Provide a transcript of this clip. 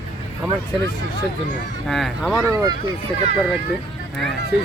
আমার ছেলের চিকিৎসার জন্য। হ্যাঁ। আমারও একটু চেক আপ করা লাগবে। হ্যাঁ। সেই।